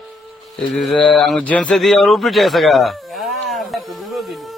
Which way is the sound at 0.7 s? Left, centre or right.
Centre.